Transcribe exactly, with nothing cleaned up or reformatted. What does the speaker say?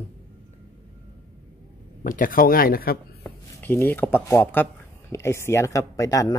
มันจะเข้าง่ายนะครับ ทีนี้ก็ประกอบครับไอเสียนะครับไปด้านหน้า